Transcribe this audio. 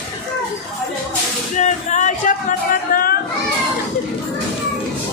Ay, chat, mat, mat.